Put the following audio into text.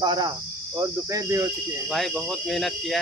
12 और दोपहर भी हो चुकी है। भाई बहुत मेहनत किया।